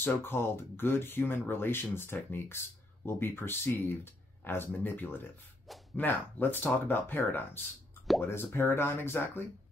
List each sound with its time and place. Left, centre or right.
0.0 s speech: left